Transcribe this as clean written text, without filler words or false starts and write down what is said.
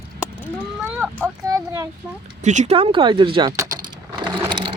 Bunları o kadar. Küçükten mi kaydıracaksın?